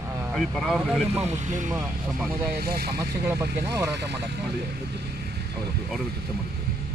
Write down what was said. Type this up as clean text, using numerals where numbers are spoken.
ಅವಿ ಪರ ಅವ್ರಿಗೆ ನಿಮ್ಮ ಮುಸ್ಲಿಂ ಸಮುದಾಯದ ಸಮಸ್ಯೆಗಳ ಬಗ್ಗೆನೇ ಹೋರಾಟ ಮಾಡಕ್ಕೆ ಮಾಡಿ ಅವರ ಚರ್ಚೆ ಮಾಡ್ತಾರೆ.